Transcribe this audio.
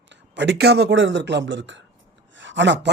படிக்காமல் கூட இருந்திருக்கலாம் போல இருக்கு. ஆனால்